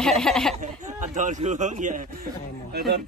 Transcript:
Ador xuống vậy. Ador.